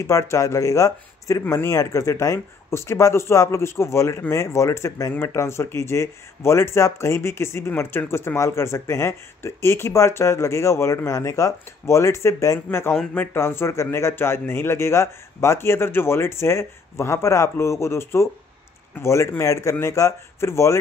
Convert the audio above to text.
बार charge लगेगा सिर्फ money add करते टाइम। उसके बाद दोस्तों आप लोग इसको वॉलेट से बैंक में ट्रांसफ़र कीजिए, वॉलेट से आप कहीं भी किसी भी मर्चेंट को इस्तेमाल कर सकते हैं। तो एक ही बार चार्ज लगेगा वॉलेट में आने का, वॉलेट से बैंक में अकाउंट में ट्रांसफ़र करने का चार्ज नहीं लगेगा। बाकी अदर जो वॉलेट्स है वहाँ पर आप लोगों को दोस्तों वॉलेट में ऐड करने का, फिर वॉलेट।